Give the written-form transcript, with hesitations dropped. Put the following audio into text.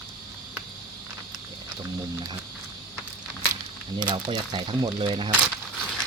แกะตรงมุมนะครับ อันนี้เราก็จะใส่ทั้งหมดเลยนะครับ